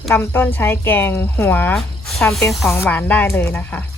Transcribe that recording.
ลำต้นใช้แกงหัวทำเป็นของหวานได้เลยนะคะ